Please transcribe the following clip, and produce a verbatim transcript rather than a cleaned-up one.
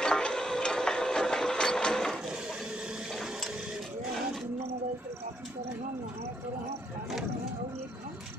मैं जुन्ना मोबाइल के कॉपी करे हूँ, नहाए करे हूँ, खाना खाए हूँ और एक घाव।